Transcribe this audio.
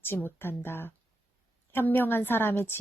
못한다. 현명한 사람의